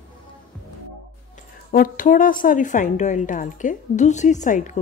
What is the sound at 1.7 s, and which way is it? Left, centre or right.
A woman's voice, left.